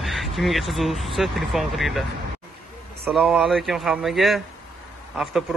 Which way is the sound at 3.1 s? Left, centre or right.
Centre.